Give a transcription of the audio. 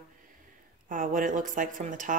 what it looks like from the top.